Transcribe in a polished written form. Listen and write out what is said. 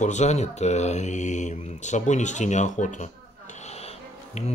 Занят, и с собой нести неохота.